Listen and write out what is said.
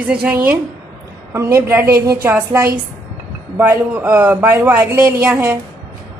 चीज़ें चाहिए। हमने ब्रेड ले ली है 4 स्लाइस, बॉयल हुआ एग ले लिया है।